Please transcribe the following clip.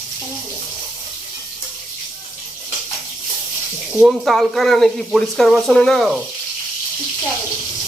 কোন তালকানা নাকি পরিষ্কার বাসনে নাও। ইচ্ছা হবে না।